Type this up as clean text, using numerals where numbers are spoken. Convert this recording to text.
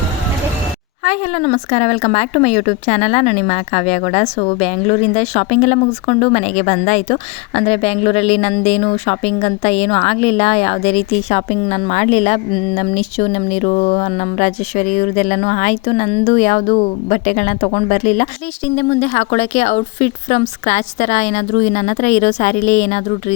Hi, hello, ನಮಸ್ಕಾರ. Welcome back to my YouTube channel. ನಾನು ನಿಮ್ಮ ಕಾವ್ಯಗೌಡ. ಸೊ ಬ್ಯಾಂಗ್ಳೂರಿಂದ ಶಾಪಿಂಗ್ ಎಲ್ಲ ಮುಗಿಸ್ಕೊಂಡು ಮನೆಗೆ ಬಂದಾಯಿತು. ಅಂದರೆ ಬ್ಯಾಂಗ್ಳೂರಲ್ಲಿ ನಂದೇನು ಶಾಪಿಂಗ್ ಅಂತ ಏನೂ ಆಗಲಿಲ್ಲ, ಯಾವುದೇ ರೀತಿ ಶಾಪಿಂಗ್ ನಾನು ಮಾಡಲಿಲ್ಲ. ನಮ್ಮ ನಿಶು, ನಮ್ಮ ನೀರು, ನಮ್ಮ ರಾಜೇಶ್ವರಿ ಇವ್ರದ್ದೆಲ್ಲನೂ ಆಯಿತು. ನಂದು ಯಾವುದು ಬಟ್ಟೆಗಳನ್ನ ತೊಗೊಂಡು ಬರಲಿಲ್ಲ. ಅಟ್ಲೀಸ್ಟ್ ಹಿಂದೆ ಮುಂದೆ ಹಾಕೊಳ್ಳೋಕ್ಕೆ outfit from scratch ಥರ ಏನಾದರೂ ನನ್ನ ಹತ್ರ ಇರೋ ಸ್ಯಾರಿಲೇ ಏನಾದರೂ.